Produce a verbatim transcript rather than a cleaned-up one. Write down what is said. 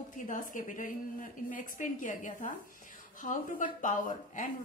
थी Das Kapital, इन इनमें explain किया गया था how to got power and।